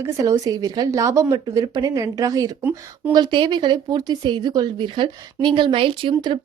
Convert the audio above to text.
செலவு செய்வீர்கள். லாபம் மற்றும் விற்பனை நன்றாக இருக்கும். உங்கள் தேவைகளை பூர்த்தி செய்து கொள்வீர்கள். நீங்கள் மகிழ்ச்சியும் திருப்தி.